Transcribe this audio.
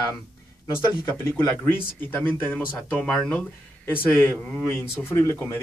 Nostálgica película Grease, y también tenemos a Tom Arnold, ese insufrible comediante.